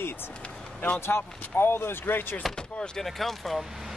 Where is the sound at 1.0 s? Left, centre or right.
Left.